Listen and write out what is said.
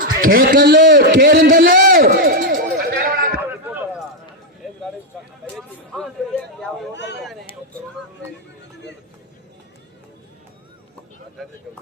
కేకలు కేరింతలు.